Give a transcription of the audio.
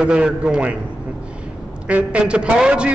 they are going. And topology